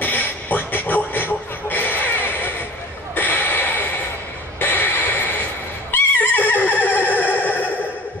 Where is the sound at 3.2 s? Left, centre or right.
Left.